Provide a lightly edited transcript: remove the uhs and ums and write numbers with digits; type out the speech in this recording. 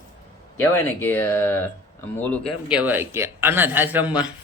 કહેવાય ને કે આમ ઓલું કેમ કહેવાય કે અનાથ આશ્રમમાં.